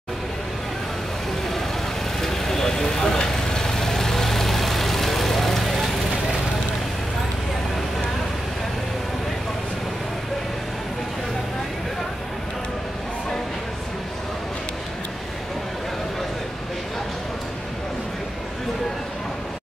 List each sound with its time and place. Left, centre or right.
2.2 s vehicle: centre